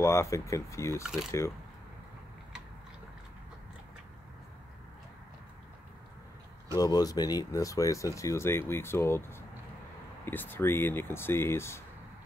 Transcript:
Often confuse the two. Lobo's been eating this way since he was 8 weeks old. He's 3, and you can see he's